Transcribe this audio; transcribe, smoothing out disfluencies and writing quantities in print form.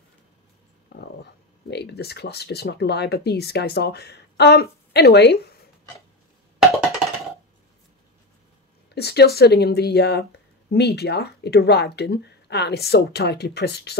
Oh, maybe this cluster is not live, but these guys are. Anyway, it's still sitting in the media it arrived in, and it's so tightly pressed.